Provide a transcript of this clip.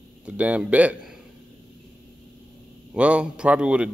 The damn bed. Well, probably would have.